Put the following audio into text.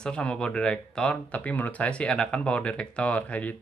Sama PowerDirector, tapi menurut saya sih enakan PowerDirector kayak gitu.